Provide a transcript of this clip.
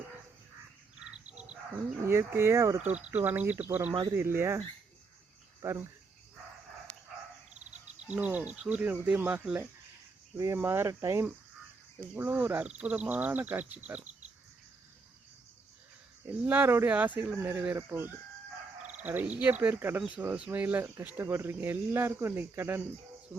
இயற்கையே அவர் தொட்டு வணங்கிட்டு போகிற மாதிரி இல்லையா? பாருங்கள், இன்னும் சூரியன் உதயமாகலை, உதயமாகிற டைம். எவ்வளோ ஒரு அற்புதமான காட்சி பாருங்க. எல்லாரோடைய ஆசைகளும் நிறைவேற போகுது. நிறைய பேர் கடன் சுமையில் கஷ்டப்படுறீங்க. எல்லாருக்கும் இன்றைக்கி கடன் சுமை.